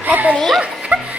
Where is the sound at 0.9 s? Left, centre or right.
Right.